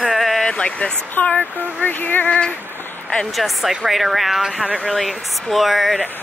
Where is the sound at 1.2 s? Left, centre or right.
Left.